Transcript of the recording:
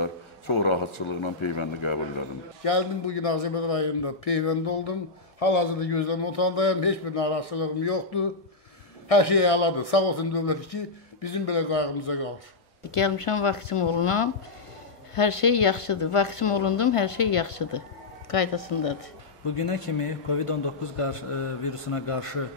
Çox rahatçılıqla peyvəndi qəbul elədim. Gəldim bu gün Ağcabədi rayonunda peyvənd oldum. Hal-hazırda gözləmə otağındayam, heç bir narahatçılığım yoxdur. Hər şey əladır. Sağ olsun dövlət ki, bizim belə qayğımıza qalır. Gəlmişəm vaksin olunam. Hər şey yaxşıdır. Vaksin olundum, hər şey yaxşıdır. Qaydasındadır. Bu günə kimi COVID-19 virusuna qarşı.